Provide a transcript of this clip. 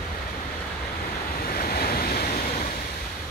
(no speech)